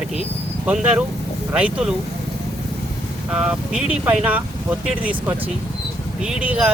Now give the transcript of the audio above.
కొందరు రైతులు పీడీ పైన ఒత్తిడి తీసుకొచ్చి పీడీ.